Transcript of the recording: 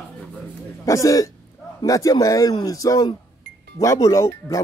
Parce que nga ti yɛ maan e wun i sɔ'n, gua bo lɔ bla.